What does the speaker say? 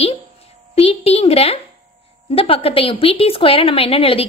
பிடிங்கிற இந்த பக்கத்தையும் பிடி ஸ்கொயரை நம்ம என்னன்னு எழுதி.